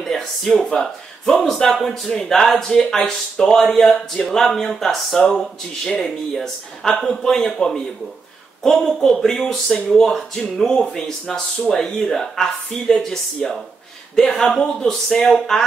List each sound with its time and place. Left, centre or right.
0.0 s speech: centre
14.9 s speech: centre